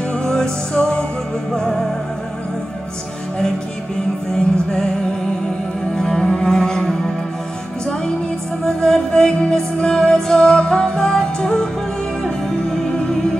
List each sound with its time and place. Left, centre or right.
0.1 s music: centre
1.5 s music: centre
4.6 s music: centre
5.9 s music: centre
8.6 s music: centre